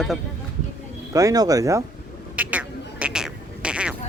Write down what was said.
કઈ ન કરે, જાઓ.